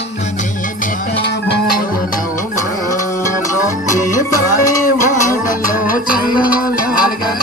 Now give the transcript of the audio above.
ఏ పల్లె వాడలో.